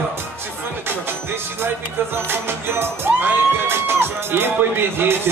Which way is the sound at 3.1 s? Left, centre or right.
Right.